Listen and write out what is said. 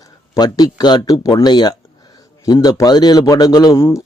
பட்டிக்காட்டு பொன்னையா. இந்த 17 படங்களும்.